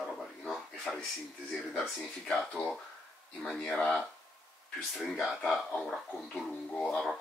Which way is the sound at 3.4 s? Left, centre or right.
Centre.